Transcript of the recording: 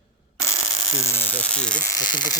Sürmeye başlıyorum. Bakın.